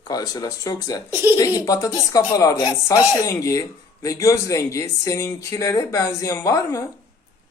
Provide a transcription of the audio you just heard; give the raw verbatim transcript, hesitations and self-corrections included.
Karşılaş. Çok güzel. Peki patates kafalardan saç rengi ve göz rengi seninkilere benzeyen var mı?